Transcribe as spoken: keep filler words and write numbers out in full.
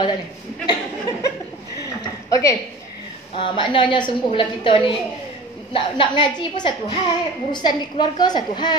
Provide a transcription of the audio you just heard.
Tak ni. Okey. Uh, maknanya sungguhlah kita ni nak nak ngaji pun satu hal, urusan di keluarga satu hal.